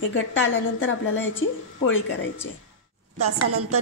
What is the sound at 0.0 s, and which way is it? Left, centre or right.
A woman's voice, left.